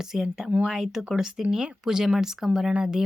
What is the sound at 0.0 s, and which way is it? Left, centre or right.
Speech, centre.